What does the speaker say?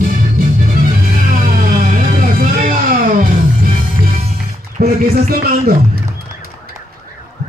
¡Ah, el aplauso! ¿Pero qué estás tomando?